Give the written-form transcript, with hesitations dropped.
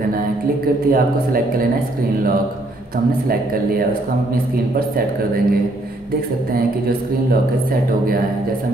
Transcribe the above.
देना है। क्लिक करते ही आपको सेलेक्ट कर लेना है स्क्रीन लॉक। तो हमने सेलेक्ट कर लिया, उसको हम अपनी स्क्रीन पर सेट कर देंगे। देख सकते हैं कि जो स्क्रीन लॉक है सेट हो गया है। जैसा।